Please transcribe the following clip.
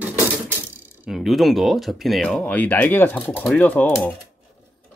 요 정도 접히네요. 이 날개가 자꾸 걸려서.